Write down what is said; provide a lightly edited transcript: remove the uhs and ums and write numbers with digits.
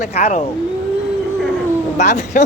খারো। বাপের।